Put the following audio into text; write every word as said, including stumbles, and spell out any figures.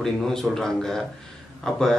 அப்படின்னு சொல்கிறாங்க. அப்போ.